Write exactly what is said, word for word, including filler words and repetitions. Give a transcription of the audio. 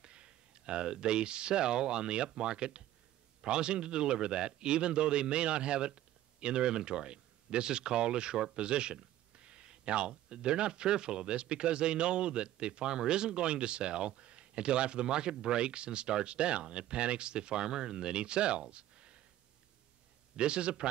Uh, they sell on the upmarket, promising to deliver that, even though they may not have it in their inventory. This is called a short position. Now, they're not fearful of this because they know that the farmer isn't going to sell until after the market breaks and starts down. It panics the farmer and then he sells. This is a practice.